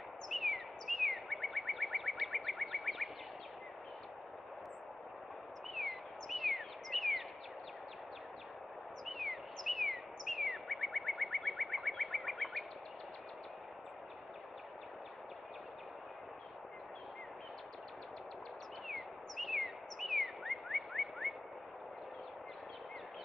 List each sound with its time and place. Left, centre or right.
0.3 s chirp: centre
5.8 s bird: centre
9.0 s bird: centre
18.9 s bird: centre